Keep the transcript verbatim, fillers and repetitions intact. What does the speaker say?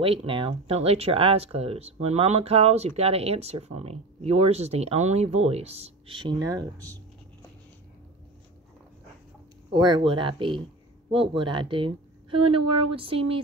Awake now. Don't let your eyes close. When Mama calls, you've got to answer for me. Yours is the only voice she knows. Where would I be? What would I do? Who in the world would see me?